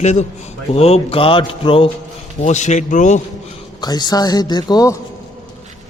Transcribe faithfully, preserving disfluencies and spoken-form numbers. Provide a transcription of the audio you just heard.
లేదు. Oh God bro, oh shit bro, कैसा है देखो.